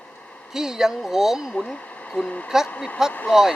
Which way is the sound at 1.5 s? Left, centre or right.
Centre.